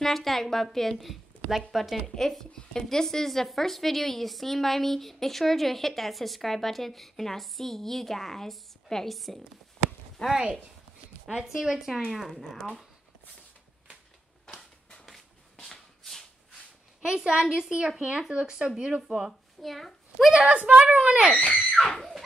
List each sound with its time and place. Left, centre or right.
0.0 s a woman's voice: centre
2.1 s a woman's voice: centre
10.3 s a woman's voice: centre
14.5 s a sound: left
15.0 s shuffle: centre
17.0 s a woman's voice: centre
19.0 s a woman's voice: centre
20.3 s a child's voice: right
21.7 s a woman's voice: centre